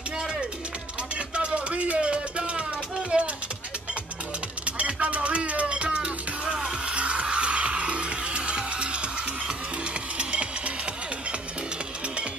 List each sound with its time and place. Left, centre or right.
1.3 s music: right
3.1 s a sound: right
4.6 s music: right
10.1 s music: right